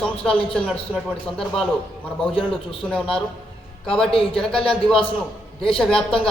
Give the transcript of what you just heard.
సంవత్సరాల నుంచి నడుస్తున్నటువంటి సందర్భాలు మన బహుజనులు చూస్తూనే ఉన్నారు. కాబట్టి ఈ జనకళ్యాణ్ దివాస్ను దేశవ్యాప్తంగా.